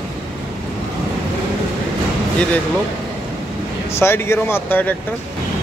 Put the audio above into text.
ये देख लो, साइड गियरों में आता है ट्रैक्टर।